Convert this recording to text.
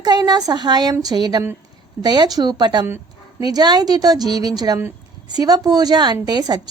ఎవరికైనా సహాయం చేయడం, దయ చూపటం, నిజాయితీతో జీవించడం శివపూజ అంటే.